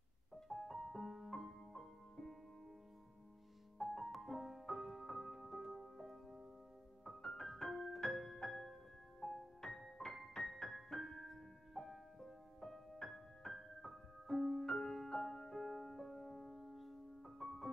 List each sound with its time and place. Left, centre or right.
0.5 s music: centre
3.7 s music: centre